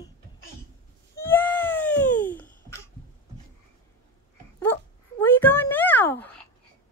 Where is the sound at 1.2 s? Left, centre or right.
Centre.